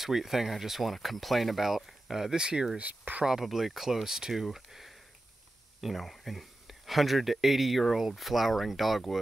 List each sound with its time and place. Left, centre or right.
0.0 s speech: centre
2.8 s speech: right
3.3 s speech: centre